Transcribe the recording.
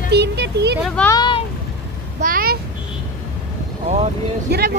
तीन के तीन। चलो बाय बाय। और ये।